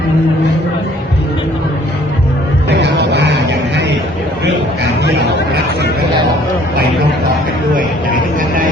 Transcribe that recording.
นะครับแต่ว่ายังให้เรื่องของการที่เรารักสิ่งแวดล้อมไปพร้อมๆกันด้วยอยากให้ทุกท่านได้